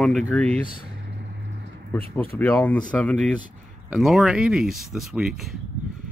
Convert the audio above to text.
Degrees. We're supposed to be all in the 70s and lower 80s this week.